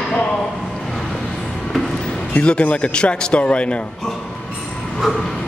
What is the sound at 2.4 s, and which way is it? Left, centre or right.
Speech, left.